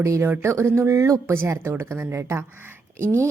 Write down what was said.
പൊടിയിലോട്ട് ഒരു നുള്ളുപ്പ് ചേർത്ത് കൊടുക്കുന്നുണ്ട് കേട്ടോ. ഇനി